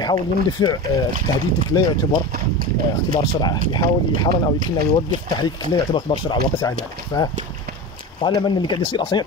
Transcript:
يحاول يندفع، تهديدك لا يعتبر اختبار سرعة، يحاول يحرن أو يكن أو يوقف، تحريك لا يعتبر اختبار سرعة، وقس على ذلك. فطالما ان اللي قاعد يصير أصلا.